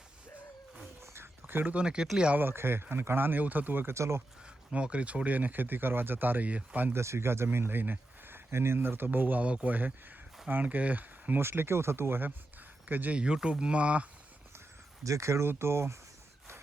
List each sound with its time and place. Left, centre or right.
1.0 s a sound: right
1.7 s speech: centre
2.3 s speech: right
3.9 s speech: right
4.4 s speech: centre
6.9 s speech: right
11.3 s speech: right
13.1 s speech: centre
15.0 s speech: right